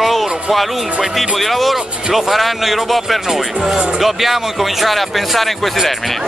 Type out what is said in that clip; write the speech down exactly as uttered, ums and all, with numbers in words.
Lavoro, qualunque tipo di lavoro, lo faranno i robot per noi. Dobbiamo incominciare a pensare in questi termini.